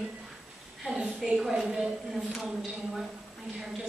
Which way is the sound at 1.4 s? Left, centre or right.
Centre.